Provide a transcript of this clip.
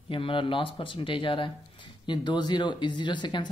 ये हमारा loss percentage आ रहा है। ये दो जीरो इस जीरो से कैंसिल।